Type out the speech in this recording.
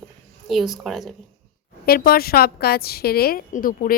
Use করা যাবে। এরপর সব কাজ সেরে দুপুরে।